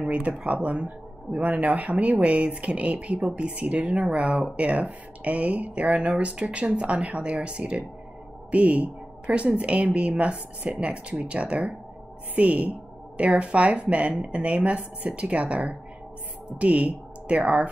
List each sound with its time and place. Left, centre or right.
0.0 s speech: right